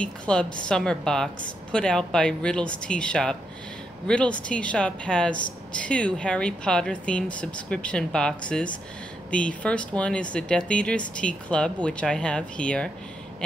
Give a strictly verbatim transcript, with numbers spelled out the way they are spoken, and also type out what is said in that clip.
Club Summer Box put out by Riddle's Tea Shop. Riddle's Tea Shop has two Harry Potter themed subscription boxes. The first one is the Death Eaters Tea Club, which I have here.